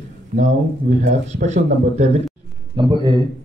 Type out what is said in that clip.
Now we have special number David, number A.